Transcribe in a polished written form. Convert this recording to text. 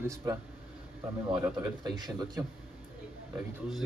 eles pra memória, ó, tá vendo que tá enchendo aqui, ó? Vai vir todos os